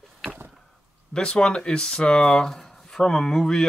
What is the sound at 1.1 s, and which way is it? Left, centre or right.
Speech, left.